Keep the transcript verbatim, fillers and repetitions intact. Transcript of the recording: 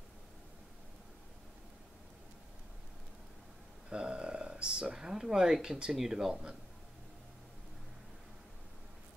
Uh, so how do I continue development?